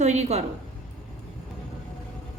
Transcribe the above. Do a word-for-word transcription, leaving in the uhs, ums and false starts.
তৈরি করো।